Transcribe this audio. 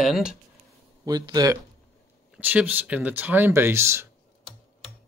And with the chips in the Timebase.